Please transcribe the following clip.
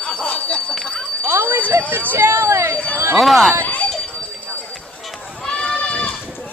Always with the challenge. Hold on.